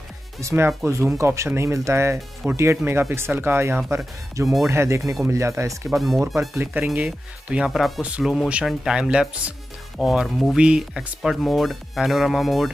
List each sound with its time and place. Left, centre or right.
0.4 s speech: right
5.9 s speech: centre
6.6 s speech: right
7.4 s speech: centre